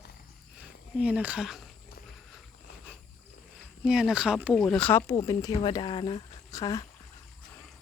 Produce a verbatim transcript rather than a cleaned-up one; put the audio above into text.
นี่นะคะ เนี่ยนะคะ ปู่นะคะ ปู่เป็นเทวดานะคะ